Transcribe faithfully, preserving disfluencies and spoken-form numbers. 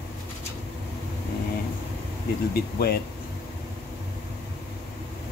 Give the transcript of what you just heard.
And little bit wet.